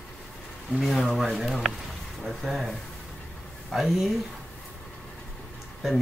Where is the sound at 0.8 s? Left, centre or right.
Centre.